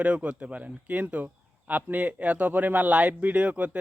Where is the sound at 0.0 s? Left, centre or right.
Right.